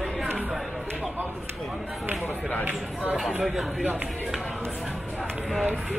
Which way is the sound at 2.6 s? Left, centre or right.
Right.